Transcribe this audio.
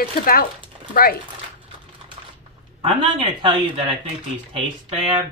It's about right. I'm not going to tell you that I think these taste bad.